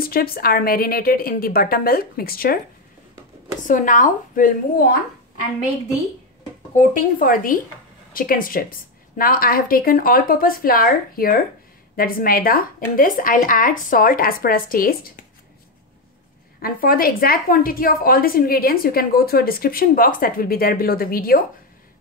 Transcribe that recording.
Strips are marinated in the buttermilk mixture. So now we'll move on and make the coating for the chicken strips. Now I have taken all-purpose flour here, that is maida. In this I'll add salt as per as taste. And for the exact quantity of all these ingredients, you can go through a description box that will be there below the video.